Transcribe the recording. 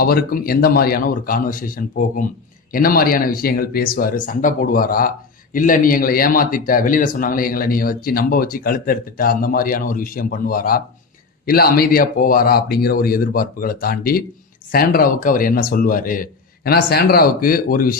அவருக்கும் எந்த மாதிரியான ஒரு கான்வர்சேஷன் போகும், என்ன மாதிரியான விஷயங்கள் பேசுவார், சண்டை போடுவாரா, இல்லை நீ எங்களை ஏமாத்திட்ட, வெளியில் சொன்னாங்களே எங்களை நீ வச்சு நம்ப வச்சு கழுத்தறுத்துட்ட, அந்த மாதிரியான ஒரு விஷயம் பண்ணுவாரா, இல்லை அமைதியாக போவாரா அப்படிங்கிற ஒரு எதிர்பார்ப்புகளை தாண்டி சாண்ட்ராவுக்கு அவர் என்ன சொல்லுவார்? ஏன்னா சாண்ட்ராவுக்கு ஒரு விஷயம்.